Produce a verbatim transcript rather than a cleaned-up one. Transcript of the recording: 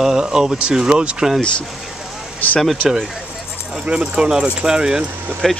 Uh, over to Rosecrans Cemetery. Al Graham at the Coronado Clarion. The Patriots.